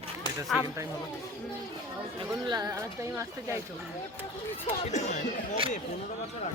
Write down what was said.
এটা second time হলো। এখন আর টাইম আসতে চাইছো? কবে 15 বছর।